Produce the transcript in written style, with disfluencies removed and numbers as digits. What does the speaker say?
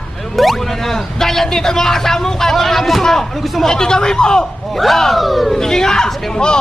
Dahil nandito yung mga kasama mo, kaya Ano gusto mo? Ano gusto mo? Eh, di gawin mo! Oh. Sige nga! Oh.